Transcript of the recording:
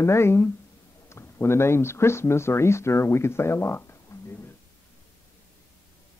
Name. When the name's Christmas or Easter, we could say a lot.